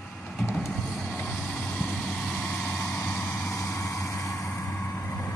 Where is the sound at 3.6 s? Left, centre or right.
Left.